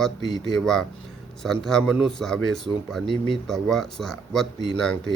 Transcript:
Devā saddamanussāvesuṃ. Paranimmitavasavattīnaṃ